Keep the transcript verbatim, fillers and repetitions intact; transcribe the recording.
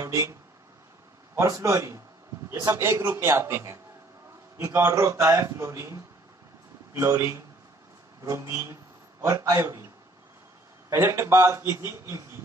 Iodine और fluorine, ये सब एक ग्रुप में आते हैं। इनका ऑर्डर होता है fluorine, chlorine, bromine और आयोडीन। पहले हमने बात की थी इनकी।